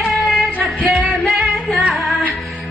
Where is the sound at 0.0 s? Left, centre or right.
Centre.